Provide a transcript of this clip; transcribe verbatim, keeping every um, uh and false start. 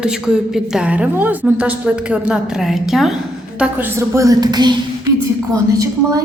Точкою під дерево. Монтаж плитки одна третя. Також зробили такий підвіконечок маленький.